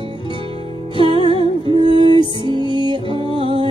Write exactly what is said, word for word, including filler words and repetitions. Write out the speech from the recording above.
Have mercy on.